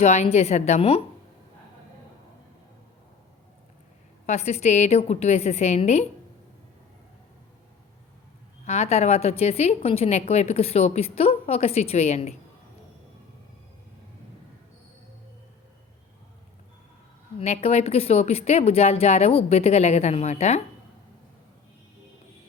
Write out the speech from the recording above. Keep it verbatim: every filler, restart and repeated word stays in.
Join చేసేద్దాము. First straight కుట్టు వేసేసేయండి. ఆ తర్వాత వచ్చేసి కొంచెం నెక్ వైపుకి స్లోప్ ఇస్తూ ఒక స్టిచ్ వేయండి. నెక్ వైపుకి స్లోప్ ఇస్తే భుజాలు జారవు, ఉబ్బెత్తుగా లెగదనమాట.